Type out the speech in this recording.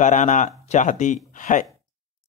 कराना चाहती है।